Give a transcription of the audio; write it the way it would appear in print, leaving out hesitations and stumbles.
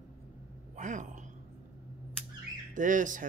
Wow. This has